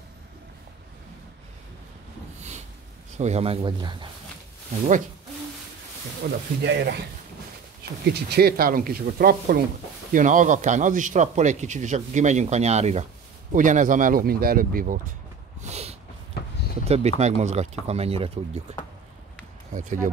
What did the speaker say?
Szólj, ha meg vagy, drágám. Meg vagy? Oda figyelj rá. És egy kicsit sétálunk, és akkor trappolunk. Jön a Aga Khan, az is trappol egy kicsit, és akkor kimegyünk a nyárira. Ugyanez a meló, mint előbbi volt. A többit megmozgatjuk, amennyire tudjuk. Hát, hogy jobb.